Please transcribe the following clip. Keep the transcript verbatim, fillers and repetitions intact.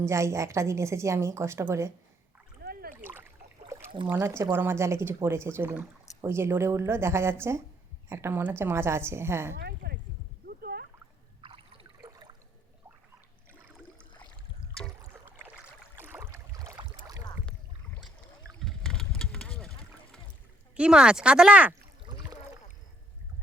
যাই, একটা দিন এসেছি আমি কষ্ট করে। মনে হচ্ছে বড় মাছ জালে কিছু পড়েছে। চলুন, ওই যে লড়ে উঠলো, দেখা যাচ্ছে একটা, মনে হচ্ছে মাছ আছে। হ্যাঁ, কি মাছ? কাতলা।